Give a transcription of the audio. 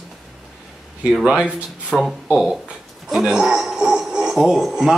He arrived from Avoch in an... Oh,